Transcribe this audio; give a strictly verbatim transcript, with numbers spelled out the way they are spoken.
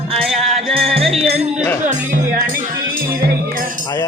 அயாத என்று சொல்லி அணைத்தீரையா.